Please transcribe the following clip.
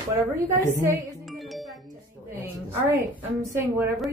Whatever you guys say isn't going to affect anything. All right, I'm saying whatever.